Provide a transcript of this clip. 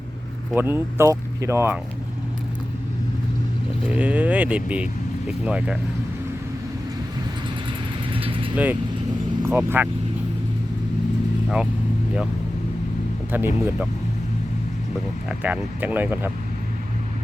ฝนตกพี่น้อง ก็เลยได้เบรกเล็กน้อยก็ เลย ขอพัก เอาเดี๋ยว มันทันได้มืดดอก เบิ่งอาการจักหน่อยก่อนครับ